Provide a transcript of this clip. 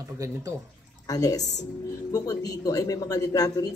Pag ganito. Bukod dito ay may mga litrato rin.